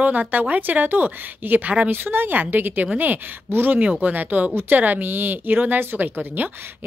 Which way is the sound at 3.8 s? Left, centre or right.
Right.